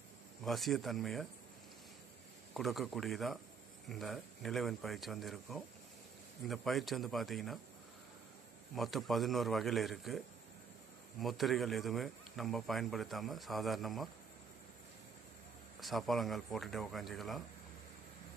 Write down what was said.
வசியத்தன்மையை கொடுக்கக்கூடியதாக இந்த நிலவன் பயிற்சி வந்து இருக்கும். இந்த பயிற்சி வந்து பார்த்திங்கன்னா மொத்தம் 11 வகையில் இருக்குது. முத்திரைகள் எதுவுமே நம்ம பயன்படுத்தாமல் சாதாரணமாக சப்பாளங்கள் போட்டுகிட்டே உக்காஞ்சிக்கலாம்.